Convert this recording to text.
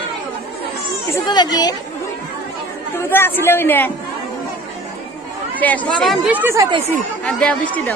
কিছু তো লাগি তুমি তো আসলে ওই না। বাবা, আমি বৃষ্টি চাইতেছি। আর দেও, বৃষ্টি দাও।